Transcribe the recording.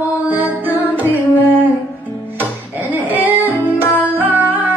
Won't let them be right. And in my life.